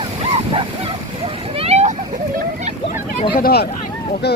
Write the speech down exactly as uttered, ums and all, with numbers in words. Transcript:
ওকে ধর, ওকে।